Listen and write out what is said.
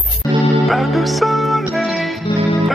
Pas de soleil.